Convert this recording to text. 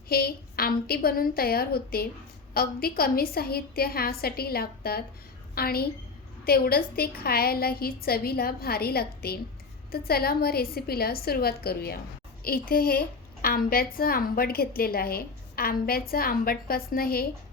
हे आमटी बनवून तयार होते. अगदी कमी साहित्य ह्यासाठी लागतात आणि तेवढंच ते खायलाही चवीला भारी लागते. तर चला मग रेसिपीला सुरुवात करूया. इथे हे आंब्याचं आंबट घेतलेलं आहे. आंब्याचं आंबटपासनं हे.